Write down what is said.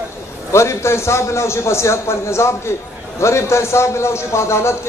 غریب ته انصاف ملاو شي په صحت په نظام کې، غریب ته انصاف ملاو شي په عدالت کې.